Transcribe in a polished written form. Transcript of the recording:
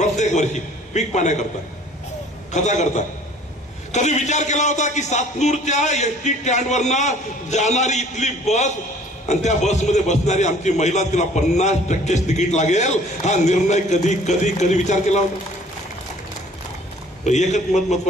प्रत्येक वर्षी पीक पाण्याकरता, खताकरता. कधी विचार केला होता की सातनूरच्या ST स्टँडवरनं जाणारी इथली बस आणि त्या बसमध्ये बसणारी आमची महिला, तिला 50% तिकीट लागेल, हा निर्णय कधी कधी कधी विचार केला होता? एकच मत महत्वाचं.